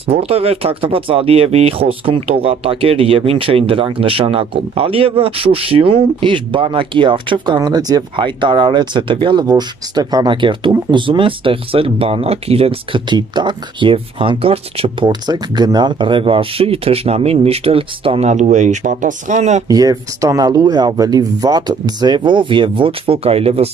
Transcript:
Որտեղ էր թաքնված Ալիևի խոսքում տողատակերը եւ ինչ էին դրանք նշանակում։ Ալիևը Շուշիում իր բանակի առջև կանգնեց եւ հայտարարեց հետեւյալը, որ Ստեփանակերտում ուզում են ստեղծել բանակ իրենց քթի տակ եւ հանկարծ չփորձեք գնալ ռևանշի, թշնամին միշտ էլ ստանալու է իր պատասխանը եւ ստանալու է ավելի վատ ձևով եւ ոչ ոք այլևս։